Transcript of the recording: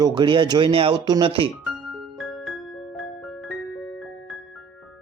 ચોઘડિયા જોઈને આવતું નથી.